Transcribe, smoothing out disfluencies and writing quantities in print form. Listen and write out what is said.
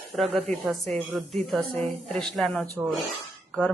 પ્રગતિ થશે, વૃદ્ધિ થશે. ત્રિશલાનો છોડ ઘર.